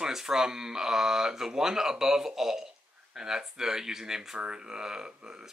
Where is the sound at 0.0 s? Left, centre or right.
Centre.